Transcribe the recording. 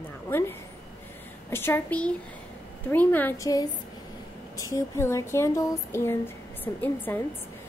That one. A Sharpie, 3 matches, 2 pillar candles, and some incense.